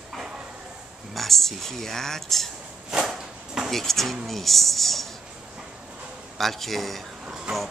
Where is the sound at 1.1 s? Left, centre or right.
Centre.